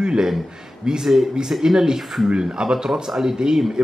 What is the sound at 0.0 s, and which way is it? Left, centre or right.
Speech, right.